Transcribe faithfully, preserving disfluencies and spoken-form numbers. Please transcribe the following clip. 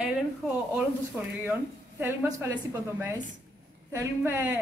Έλεγχο όλων των σχολείων, θέλουμε ασφαλές υποδομές, θέλουμε.